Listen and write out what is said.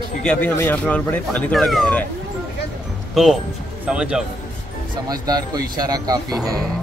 क्योंकि अभी हमें यहाँ पे मालूम पड़े पानी थोड़ा गहरा है, तो समझ जाओ। समझदार को इशारा काफी है।